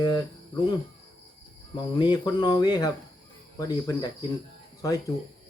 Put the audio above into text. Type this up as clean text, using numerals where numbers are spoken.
ลุง หม่องนี้คนนอร์เวย์ครับ พอดีเพิ่นอยากกินซอยจุ